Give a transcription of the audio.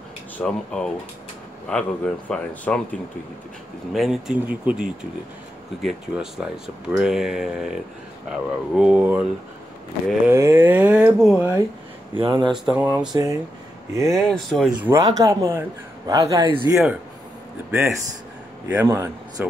Somehow, Ragga gonna find something to eat. There's many things you could eat today. You could get you a slice of bread or a roll. Yeah, boy. You understand what I'm saying? Yeah, so it's Ragga, man. Ragga is here. The best. Yeah, man. So.